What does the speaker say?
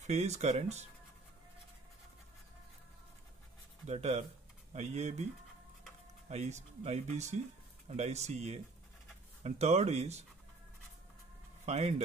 Phase currents that are IAB, IBC and ICA. And third is find